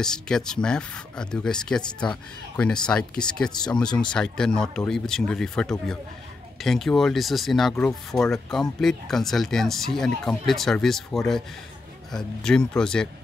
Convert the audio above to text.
Sketch map, aduga sketch ta koina site ki sketch amasung site ta note tori ibsing refer to biyo. Thank you all. This is Inagro for a complete consultancy and complete service for a dream project.